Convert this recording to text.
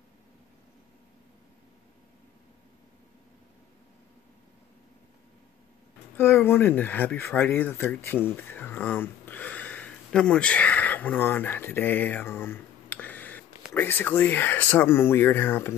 Hello everyone, and happy Friday the 13th. Not much went on today. Basically, something weird happened.